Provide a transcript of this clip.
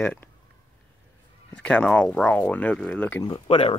It's kind of all raw and ugly looking, but whatever.